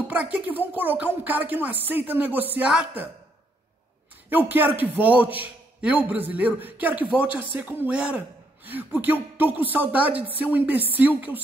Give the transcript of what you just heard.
Pra que que vão colocar um cara que não aceita negociata? Eu quero que volte. Eu, brasileiro, quero que volte a ser como era. Porque eu tô com saudade de ser um imbecil que eu